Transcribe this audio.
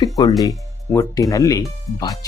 ಒಪ್ಪಿಕೊಳ್ಳಿ, ಒಟ್ಟಿನಲ್ಲಿ.